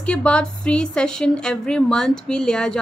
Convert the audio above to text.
इसके बाद free session every month भी लिया।